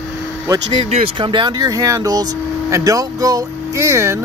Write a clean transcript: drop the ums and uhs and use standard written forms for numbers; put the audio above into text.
What you need to do is come down to your handles and don't go in.